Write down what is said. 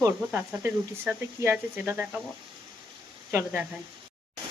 করবো, তার সাথে রুটির সাথে কি আছে সেটা দেখাবো, চলো দেখাই।